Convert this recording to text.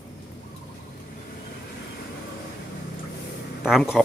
ตามขอบ